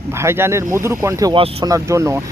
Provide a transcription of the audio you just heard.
ভাইজানের মধুর কণ্ঠে ওয়াজ শোনার জন্য।